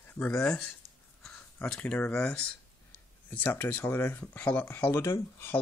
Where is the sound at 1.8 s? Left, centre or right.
Centre.